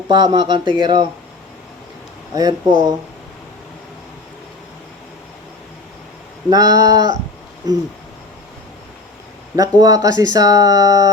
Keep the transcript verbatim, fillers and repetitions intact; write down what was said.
Mga kantingero. Ayan po. Oh. Na nakuha kasi sa.